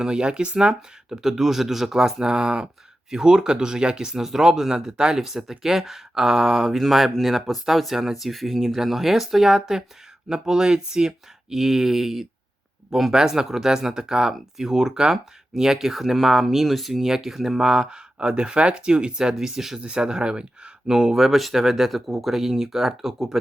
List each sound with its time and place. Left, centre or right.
0.0 s speech: centre
21.2 s speech: centre